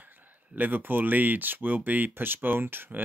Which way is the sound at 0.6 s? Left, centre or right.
Right.